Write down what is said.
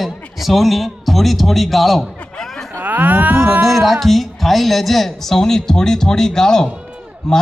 સૌની થોડી થોડી ગાળો. મોટું હૃદય રાખી ખાઈ લેજે સૌની થોડી થોડી ગાળો.